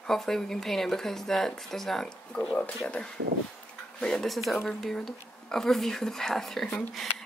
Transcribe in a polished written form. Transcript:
Hopefully we can paint it because that does not go well together. But yeah, this is the overview of the bathroom.